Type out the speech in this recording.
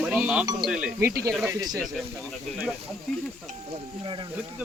Meeting ఎక్కడ fix చేశారు?